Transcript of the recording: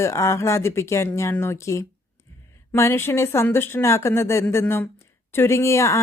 ആഹ്ലാദിപ്പിക്കാൻ ഞാൻ നോക്കി. മനുഷ്യനെ സന്തുഷ്ടനാക്കുന്നതെന്തെന്നും ചുരുങ്ങിയ